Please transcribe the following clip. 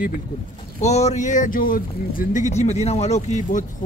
जी बिल्कुल। और ये जो ज़िंदगी थी मदीना वालों की बहुत।